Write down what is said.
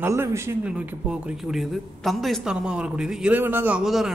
நல்ல விஷயங்களை நோக்கி போக குறிக்கக்கூடியது. தந்தை ஸ்தானமாக வரக்கூடியது. இறைவனாக அவதாரம்.